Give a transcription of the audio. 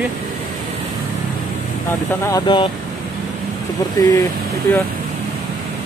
Nah, di sana ada seperti itu ya.